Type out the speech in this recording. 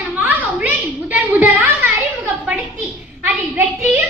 உலகில் முதன் முதலாக அறிமுகப்படுத்தி அதில் வெற்றியும்.